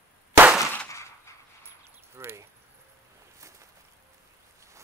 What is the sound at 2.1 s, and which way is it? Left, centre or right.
Speech, right.